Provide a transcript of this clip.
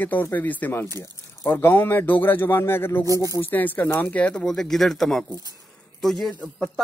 के तौर पे भी इस्तेमाल किया। और गांव में डोगरा जुबान में अगर लोगों को पूछते हैं इसका नाम क्या है तो बोलते हैं गिदड़ तमाकू। तो ये पत्ता।